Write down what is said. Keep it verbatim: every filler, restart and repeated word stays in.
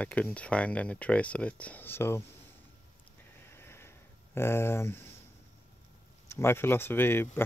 I couldn't find any trace of it. So um, my philosophy.